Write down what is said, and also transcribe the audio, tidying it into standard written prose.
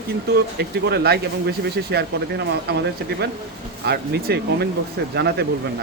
কিন্তু একটি করে লাইক এবং বেশি বেশি শেয়ার করে দিন আমাদের দিবেন, আর নিচে কমেন্ট বক্সে জানাতে ভুলবেন না।